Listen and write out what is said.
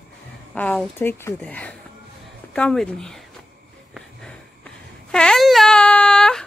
I'll take you there. Come with me. Hello!